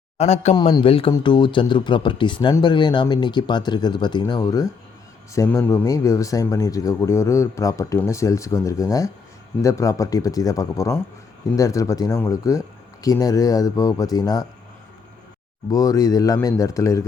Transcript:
வணக்கம் and welcome to Chandru properties. நண்பர்களே, நாம் இன்றைக்கி பார்த்துருக்கிறது பார்த்திங்கன்னா ஒரு செம்மண் பூமி விவசாயம் பண்ணிகிட்டு இருக்கக்கூடிய ஒரு ப்ராப்பர்ட்டி ஒன்று சேல்ஸுக்கு வந்திருக்குங்க. இந்த ப்ராப்பர்ட்டியை பற்றி தான் பார்க்க போகிறோம். இந்த இடத்துல பார்த்திங்கன்னா உங்களுக்கு கிணறு, அது போக பார்த்திங்கன்னா போரு, இது எல்லாமே இந்த இடத்துல இருக்குது.